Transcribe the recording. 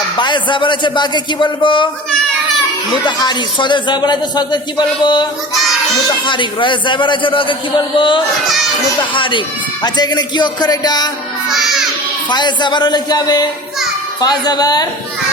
বায়ে জাবার আছে, বাকে কি বলবো? মুতাহারিক। সদের জাবার আছে, সদকে কি বলবো? মুতাহারিক। রয়ে জাবার আছে, রকে কি বলবো? মুতাহারিক। আচ্ছা, এখানে কি অক্ষর এটা? ফায়ে জাবার হলে কি হবে? ফা জাবার।